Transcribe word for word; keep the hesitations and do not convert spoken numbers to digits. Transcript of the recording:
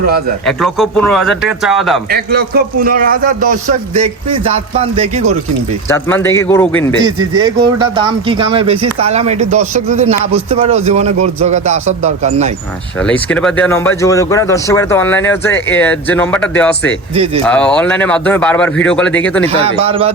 হাজার। এক লক্ষ পনেরো হাজার টাকা চাওয়া দাম। এক লক্ষ পনেরো হাজার। দর্শক দেখবি, জাতপান দেখি গরু কিনবি। জাতমান দেখে গরু কিনবে। জি জি জি এই গরুটার দাম কি কামে বেশি চাইলাম, এটি দর্শক যদি না বুঝতে পারে ও জীবনে গরুর জগতে আসার দরকার নাই। আসলে স্ক্রিনে পর দেওয়া নম্বর যোগাযোগ করে দর্শক তো অনলাইনে হচ্ছে এ, যে নম্বরটা দেওয়া আছে, জি, জি, জি। অনলাইনের মাধ্যমে বারবার ভিডিও কলে দেখে তো নিতে হবে। হ্যাঁ বারবার।